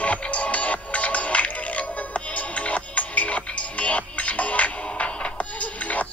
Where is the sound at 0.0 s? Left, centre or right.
Left.